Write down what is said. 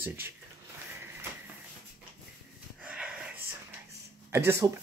So nice. I just hope.